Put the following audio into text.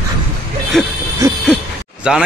जानाय।